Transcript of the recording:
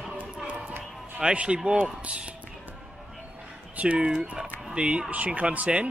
I actually walked to the Shinkansen.